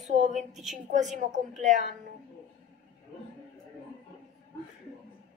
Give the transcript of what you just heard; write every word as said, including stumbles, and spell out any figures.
Suo venticinquesimo compleanno.